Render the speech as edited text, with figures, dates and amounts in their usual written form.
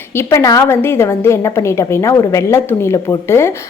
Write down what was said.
இப்போ நான் வந்து இதை வந்து என்ன பண்ணிட்டேன் அப்படின்னா ஒரு வெள்ளை துணியில் போட்டு